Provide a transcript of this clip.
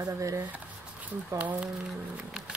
Ad avere un po' un